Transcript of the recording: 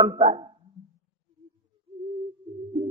Msana.